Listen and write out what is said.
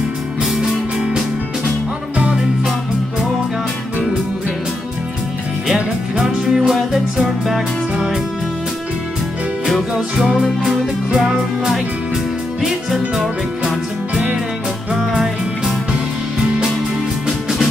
On a morning from a Bogart movie, in a country where they turn back time, you go strolling through the crowd like Peter Lorre contemplating a crime.